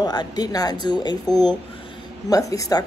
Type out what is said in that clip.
I did not do a full monthly stock.